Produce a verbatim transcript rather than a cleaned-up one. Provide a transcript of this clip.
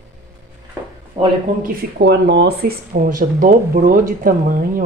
Olha como que ficou a nossa esponja, dobrou de tamanho.